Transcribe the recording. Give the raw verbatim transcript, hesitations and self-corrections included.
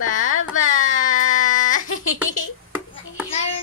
Bye-bye!